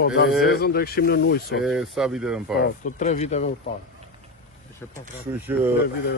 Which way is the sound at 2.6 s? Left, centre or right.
Left.